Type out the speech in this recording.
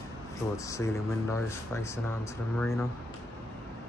Floor to ceiling windows facing out into the marina.